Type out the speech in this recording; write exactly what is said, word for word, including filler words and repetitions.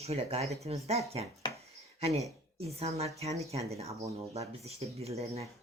Şöyle gayretimiz derken hani insanlar kendi kendine abone oldular. Biz işte birilerine.